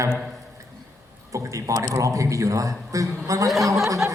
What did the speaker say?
ปกติปอนนี่เขาร้องเพลงดีอยู่แล้ววะ ตึงมันตึง